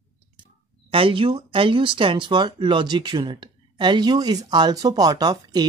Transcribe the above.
LU stands for logic unit. LU is also part of